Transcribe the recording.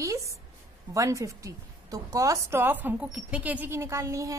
150। तो cost of हमको कितने केजी की निकालनी है?